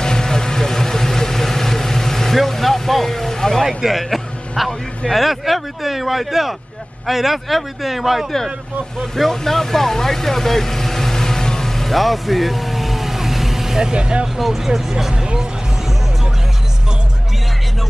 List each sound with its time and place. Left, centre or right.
0.0 s vehicle: centre
3.6 s speech: centre
9.1 s speech: centre
11.9 s vehicle: centre
13.9 s speech: right
14.2 s speech: centre